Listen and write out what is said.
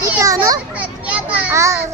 ನಾನು.